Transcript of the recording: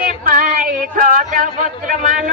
পাই।